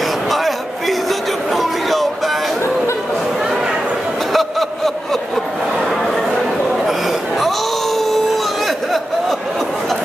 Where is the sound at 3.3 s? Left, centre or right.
Centre.